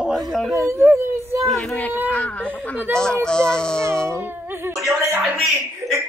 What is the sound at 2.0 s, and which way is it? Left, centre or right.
Speech, centre.